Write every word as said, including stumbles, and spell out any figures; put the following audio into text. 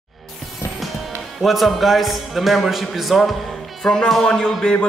What's up guys, the membership is on. From now on you'll be able